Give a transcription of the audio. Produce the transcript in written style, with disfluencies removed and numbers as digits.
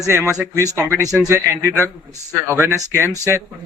છે. એમાં છે ક્વિઝ કોમ્પિટિશન છે, anti drug awareness camp છે.